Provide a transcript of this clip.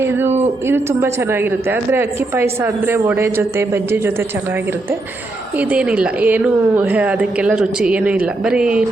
ಇದು ತುಂಬ ಚೆನ್ನಾಗಿರುತ್ತೆ. ಅಂದರೆ ಅಕ್ಕಿ ಪಾಯಸ ಅಂದರೆ ವಡೆ ಜೊತೆ, ಬಜ್ಜಿ ಜೊತೆ ಚೆನ್ನಾಗಿರುತ್ತೆ. ಇದೇನಿಲ್ಲ, ಏನೂ ಅದಕ್ಕೆಲ್ಲ ರುಚಿ ಏನೂ ಇಲ್ಲ, ಬರೀ.